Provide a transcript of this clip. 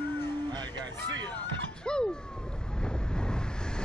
All right, guys, see ya. Woo!